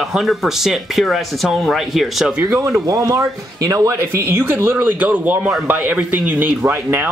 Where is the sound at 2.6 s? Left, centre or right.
Right.